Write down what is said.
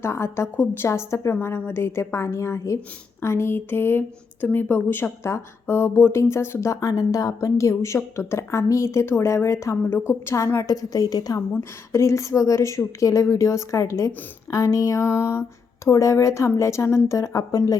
आता खूप जास्त प्रमाणामध्ये इथे पाणी आहे आणि इथे तुम्ही बघू शकता बोटिंगचा सुद्धा आनंद आपण घेऊ शकतो. तर आम्ही इथे थोड्या वेळ थांबलो, खूप छान वाटत होतं इथे थांबून. रील्स वगैरे शूट केलं, व्हिडिओज काढले आणि थोड्या वेळ थांबल्याच्या नंतर आपण.